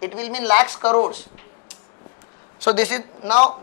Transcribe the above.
It will mean lakhs, crores. So this is now.